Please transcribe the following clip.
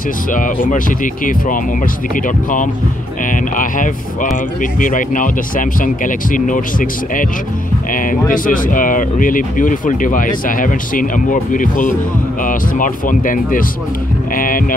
This is Umar Siddiqui from umarsiddiqui.com, and I have with me right now the Samsung Galaxy Note 6 Edge, and this is a really beautiful device. I haven't seen a more beautiful smartphone than this. And